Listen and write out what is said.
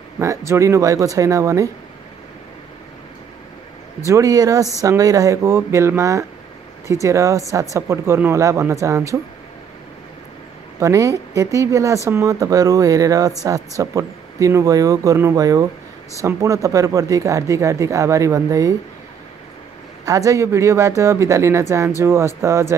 जोडिनु भएको छैन भने जोडिएर सँगै रहेको बेलमा थिचेर साथ सपोर्ट गर्नुहोला भन्न चाहन्छु। भने यति बेलासम्म तपाईहरु हेरेर साथ सपोर्ट दिनुभयो, गर्नुभयो, सम्पूर्ण तपाईहरुप्रति हार्दिक हार्दिक आभारी भन्दै आज यो भिडियोबाट बिदा लिन चाहन्छु। हस्त। जय।